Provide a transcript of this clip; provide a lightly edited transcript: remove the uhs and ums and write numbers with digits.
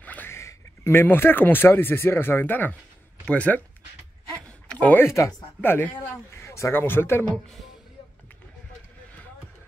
¿Me mostrás cómo se abre y se cierra esa ventana? ¿Puede ser? ¿O esta? Dale. Sacamos el termo.